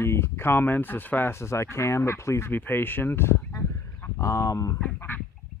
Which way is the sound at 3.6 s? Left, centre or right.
Left.